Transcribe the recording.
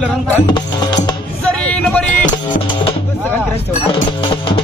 जरीन बरी.